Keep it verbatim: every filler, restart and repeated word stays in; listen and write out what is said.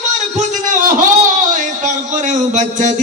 খোঁজ নেওয়া হয়, তারপরেও বাচ্চা।